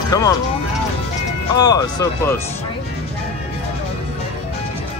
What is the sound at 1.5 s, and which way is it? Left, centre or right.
Speech, centre.